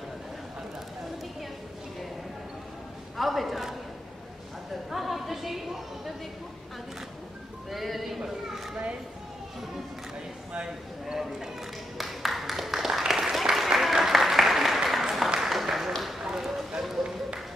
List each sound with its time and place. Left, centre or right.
3.2 s a woman's voice: centre
4.9 s a woman's voice: centre
7.7 s a woman's voice: centre
11.1 s speech: centre
12.0 s a sound: centre
13.0 s applause: centre
15.4 s a sound: centre
16.3 s run: centre